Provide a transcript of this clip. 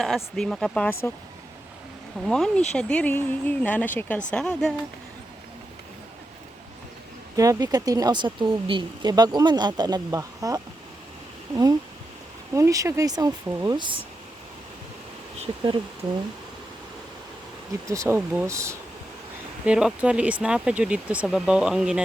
Taas, di makapasok. Mo ni siya diri, naa na siya kalsada. Grabe katinaw sa tubig. Kay bago man ata nagbaha. Mo ni siya, guys, ang falls. Siya karug to. Dito sa ubos. Pero actually is naa pa jud dito sa babaw ang.